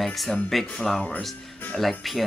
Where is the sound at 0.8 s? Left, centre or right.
Centre.